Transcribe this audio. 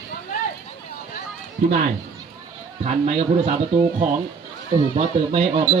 พี่ไม้ ทันไหมครับผู้รักษาประตูของโอ้โหบอลเติมไม่ให้ออกด้วย